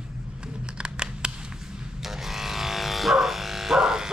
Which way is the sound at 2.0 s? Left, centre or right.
Centre.